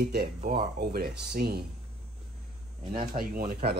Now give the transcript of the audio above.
Get that bar over that seam. And that's how you want to try to